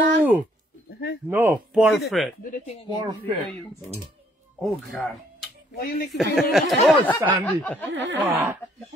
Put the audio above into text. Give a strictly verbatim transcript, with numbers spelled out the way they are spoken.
No, perfect. Do the thing again. Perfect. Oh, God. Why you licking Oh, Sandy. Ah.